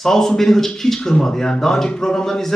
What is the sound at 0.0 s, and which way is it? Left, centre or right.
Speech, centre.